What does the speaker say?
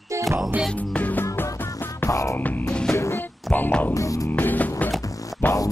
Bum, bum, bum, bum.